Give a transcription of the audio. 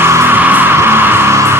(no speech)